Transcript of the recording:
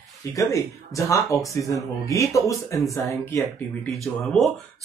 ठीक है भाई, जहां ऑक्सीजन होगी तो उस एंजाइम की एक्टिविटी जो है वो